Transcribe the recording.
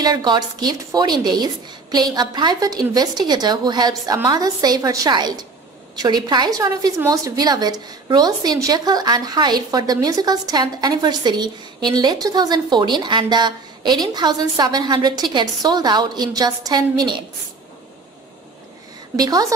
God's Gift 14 Days, playing a private investigator who helps a mother save her child. She reprised one of his most beloved roles in Jekyll and Hyde for the musical's 10th anniversary in late 2014, and the 18,700 tickets sold out in just 10 minutes. Because